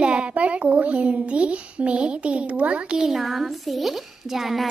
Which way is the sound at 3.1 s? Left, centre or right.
Centre.